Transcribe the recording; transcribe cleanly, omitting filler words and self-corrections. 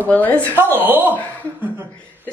Will is. Hello!